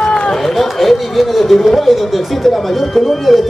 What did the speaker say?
Bueno, Eddie viene desde Uruguay, donde existe la mayor colonia de